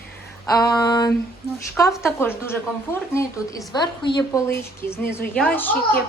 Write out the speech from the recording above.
Ну, шкаф також дуже комфортний. Тут і зверху є полички, і знизу ящики.